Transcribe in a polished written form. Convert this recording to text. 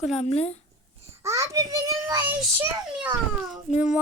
Önemli. Abi benim var işim yok. Benim.